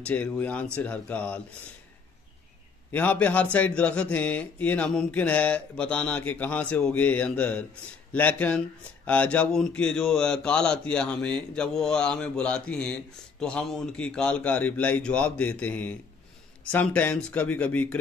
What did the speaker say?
Till we answered her call. यहाँ पे हर side दरख्त हैं, ये नामुमकिन है बताना कि कहाँ से हो गए अंदर, लेकिन जब उनकी जो कॉल आती है हमें, जब वो हमें बुलाती हैं तो हम उनकी कॉल का रिप्लाई, जवाब देते हैं। समटाइम्स, कभी कभी।